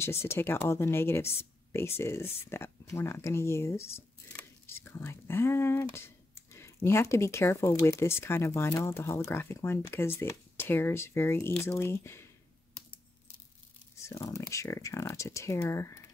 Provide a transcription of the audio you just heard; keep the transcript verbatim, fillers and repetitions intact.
Just to take out all the negative spaces that we're not gonna use. Just go like that. And you have to be careful with this kind of vinyl, the holographic one, because it tears very easily. So make sure, try not to tear.